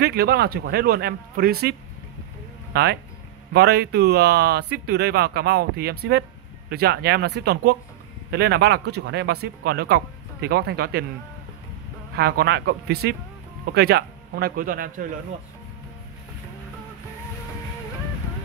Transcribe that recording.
Kích nếu bác nào chuyển khoản hết luôn em free ship. Đấy. Vào đây từ ship từ đây vào Cà Mau thì em ship hết. Được chưa? Nhà em là ship toàn quốc. Thế nên là bác là cứ chuyển khoản hết em bao ship, còn nếu cọc thì các bác thanh toán tiền hàng còn lại cộng phí ship. Ok chưa? Hôm nay cuối tuần em chơi lớn luôn.